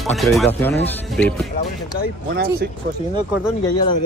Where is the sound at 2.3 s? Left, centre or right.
Right.